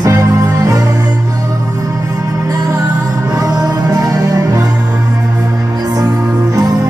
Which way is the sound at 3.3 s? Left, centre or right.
Right.